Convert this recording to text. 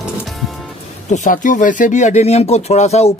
तो साथियों, वैसे भी एडेनियम को थोड़ा सा ऊपर।